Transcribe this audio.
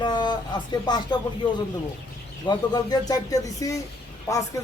আজকে 5টা মুরগি ওজন দেবো। গতকালকে 4টে দিছি, 5 কেজি।